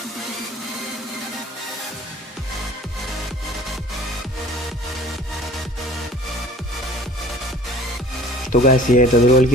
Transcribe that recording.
तो गाइस ये है रोल की।